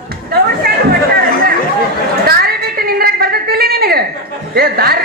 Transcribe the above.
ದಾರಿ ಬಿಟ್ಟು ನಿಂದ್ರಕ್ ಬರ್ತೈತಿಲ್ಲ ನಿನಗ? ಏ ದಾರಿ.